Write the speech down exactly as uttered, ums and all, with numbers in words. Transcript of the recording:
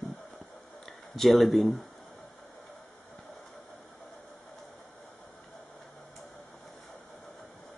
Jelly Bean.